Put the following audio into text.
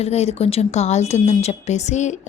ఇది కొంచెం కాలుతుందని చెప్పేసి.